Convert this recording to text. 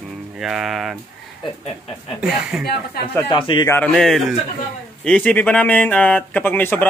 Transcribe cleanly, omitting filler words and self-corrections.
Yan. Basta tsaka sige Caramel. Iisipin pa namin at kapag may sobra.